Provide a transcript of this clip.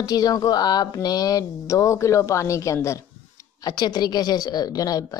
चीज़ों को आपने 2 किलो पानी के अंदर अच्छे तरीके से जो है।